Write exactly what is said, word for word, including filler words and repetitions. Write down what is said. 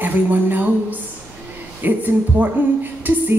Everyone knows it's important to see.